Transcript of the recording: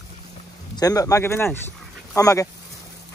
Send Maggie be nice. Oh, Maggie.